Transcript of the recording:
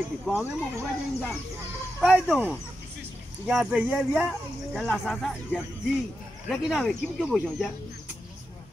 Kanmem, mo pou fer sa. Pa eton. Li gagn peye bien, dan lasasa, dir, ki ena, ki pozisyon, dir.